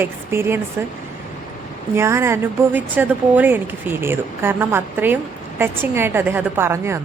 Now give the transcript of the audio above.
Experience ഞാൻ അനുഭവിച്ചതുപോലെ എനിക്ക് feel ചെയ്തു. കാരണം അത്രയും ടച്ചിങ് ആയിട്ട് അദ്ദേഹം അത് പറഞ്ഞു തന്നു.